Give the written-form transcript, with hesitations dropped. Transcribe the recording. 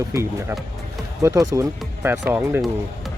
ฟิล์มนะครับ เบอร์โทร 0821